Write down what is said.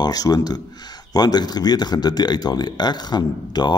Soontoe. Want ek het geweet ek gaan dit nie uithaal nie. Ek gaan daar.